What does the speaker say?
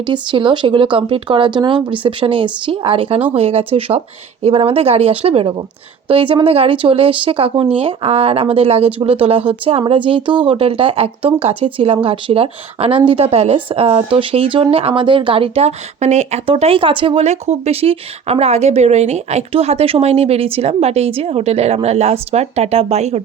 ছিল সেগুলো কমপ্লিট করার জন্য রিসেপশনে এসেছি, আর এখানেও হয়ে গেছে সব। এবার আমাদের গাড়ি আসলে বেরোবো। তো এই যে আমাদের গাড়ি চলে এসছে কাকু নিয়ে, আর আমাদের লাগেজগুলো তোলা হচ্ছে। আমরা যেহেতু হোটেলটা একদম কাছে ছিলাম ঘাটশিলার আনন্দিতা প্যালেস, তো সেই জন্যে আমাদের গাড়িটা মানে এতটাই কাছে বলে খুব বেশি আমরা আগে বেরোইনি, একটু হাতে সময় নিয়ে বেরিয়েছিলাম। বাট এই যে হোটেলের আমরা লাস্ট বার টাটা বাই।